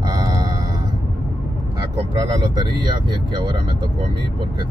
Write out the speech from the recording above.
a comprar la lotería, así es que ahora me tocó a mí porque